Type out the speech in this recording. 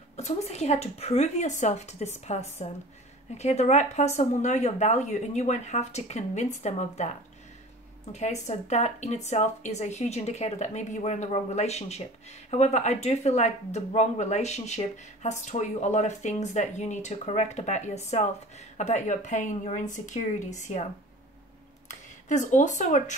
It's almost like you had to prove yourself to this person. Okay, the right person will know your value and you won't have to convince them of that. Okay, so that in itself is a huge indicator that maybe you were in the wrong relationship. However, I do feel like the wrong relationship has taught you a lot of things that you need to correct about yourself, about your pain, your insecurities here. There's also a